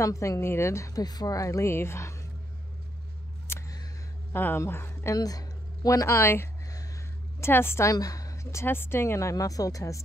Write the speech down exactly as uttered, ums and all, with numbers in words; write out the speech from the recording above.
Something needed before I leave. Um, and when I test, I'm testing and I muscle test.